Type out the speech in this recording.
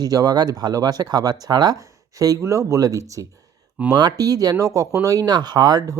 জবা গাছ ভালোবাসে খাবার ছাড়া, সেইগুলো বলে দিচ্ছি। মাটি যেন কখনোই না হার্ড।